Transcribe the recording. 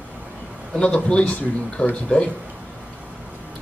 Another police shooting occurred today.